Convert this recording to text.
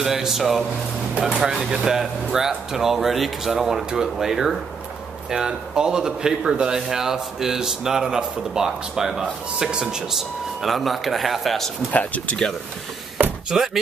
Today, so I'm trying to get that wrapped and all ready because I don't want to do it later. And all of the paper that I have is not enough for the box by about 6 inches. And I'm not going to half-ass it and patch it together. So that means